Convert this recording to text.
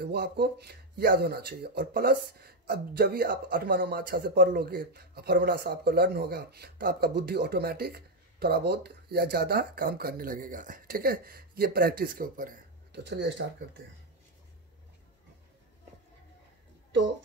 वो आपको याद होना चाहिए। और प्लस अब जब भी आप आठवां नौवां अच्छा से पढ़ लोगे, फार्मूला से आपको लर्न होगा, तो आपका बुद्धि ऑटोमेटिक थोड़ा बहुत या ज़्यादा काम करने लगेगा। ठीक है, ये प्रैक्टिस के ऊपर है। तो चलिए स्टार्ट करते हैं। तो।